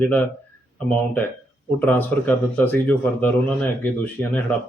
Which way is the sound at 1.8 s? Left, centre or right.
Centre.